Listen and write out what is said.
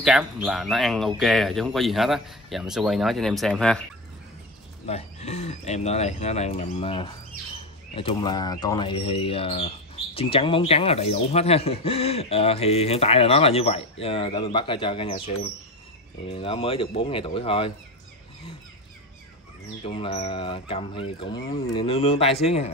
Cám là nó ăn ok rồi chứ không có gì hết á. Giờ mình sẽ quay nó cho anh em xem ha. Đây, em nó đây, nó đang nằm. Nói chung là con này thì chân trắng móng trắng là đầy đủ hết ha. Thì hiện tại là nó là như vậy. Để mình bắt ra cho cả nhà xem. Thì nó mới được 4 ngày tuổi thôi. Nói chung là cầm thì cũng nương nương tay xíu nha.